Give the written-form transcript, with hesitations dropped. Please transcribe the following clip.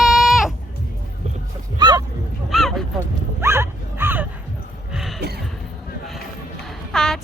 아.